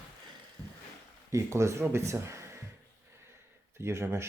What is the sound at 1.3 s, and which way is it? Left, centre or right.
Speech, right.